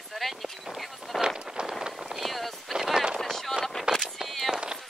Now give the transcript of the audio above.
Середніх і мілких господарствах. І сподіваємося, що наприкінці.